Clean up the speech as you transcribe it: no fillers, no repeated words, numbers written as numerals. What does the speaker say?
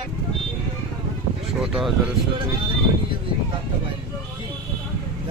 छोटा सरस्वती।